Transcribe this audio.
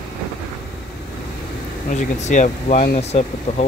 As you can see, I've lined this up with the hole.